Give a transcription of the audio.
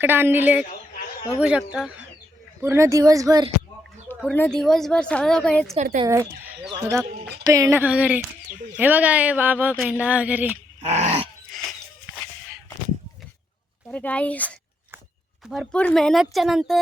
इकडं आणलेले आहेत, बघू शकता. पूर्ण दिवसभर सगळं लोक हेच करताय. बघा पेंडा वगैरे, हे बघा, हे बाबा पेंडा वगैरे. तर काही भरपूर मेहनतच्या नंतर.